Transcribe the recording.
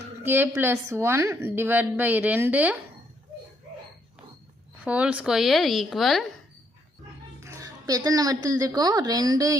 K plus 1 divide by 2 whole square equal. இப்போ எத்தனை நம்ம எடுத்துருக்கோம்? ரெண்டு.